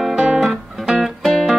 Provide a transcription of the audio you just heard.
(no speech)